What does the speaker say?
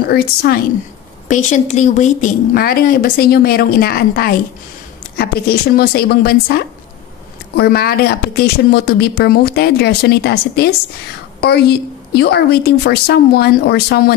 Earth sign. Patiently waiting. Maaaring ang iba sa inyo merong inaantay. Application mo sa ibang bansa, or maaaring application mo to be promoted, resonate as it is, or you are waiting for someone or someone.